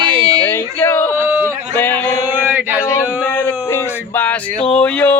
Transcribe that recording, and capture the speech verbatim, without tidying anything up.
Thank you. Thank you. Merry Christmas to you.